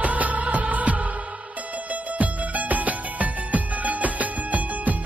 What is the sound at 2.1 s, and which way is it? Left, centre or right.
Music, right.